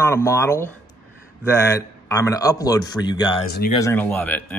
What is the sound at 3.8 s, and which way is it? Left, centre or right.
Speech, centre.